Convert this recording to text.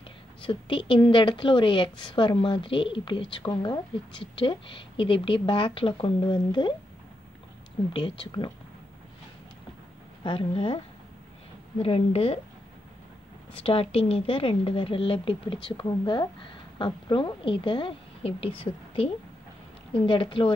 சுற்றி இந்த இடத்துல ஒரு எக்ஸ் வர மாதிரி இப்படி வச்சுக்கோங்க. வச்சுட்டு இதை இப்படி பேக்கில் கொண்டு வந்து இப்படி வச்சுக்கணும். பாருங்கள், இந்த ரெண்டு ஸ்டார்டிங் இதை ரெண்டு விரலில் இப்படி பிடிச்சிக்கோங்க. அப்புறம் இதை இப்படி சுற்றி இந்த இடத்துல ஒரு